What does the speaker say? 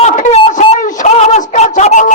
নিয়ে সেই সমাবেশকে সাফল্য।